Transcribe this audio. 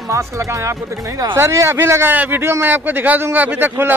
Mask लगाए, आपको दिख नहीं रहा? सर ये अभी लगाया, वीडियो मैं आपको दिखा दूंगा, अभी तक खुला।